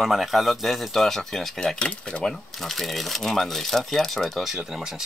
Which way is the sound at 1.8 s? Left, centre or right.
Left.